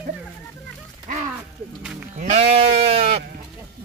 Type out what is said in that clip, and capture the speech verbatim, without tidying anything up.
(no speech)